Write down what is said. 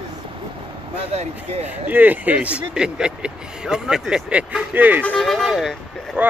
Motherly care. Yes. Breastfeeding. You have noticed? Yes. Yeah. Wow.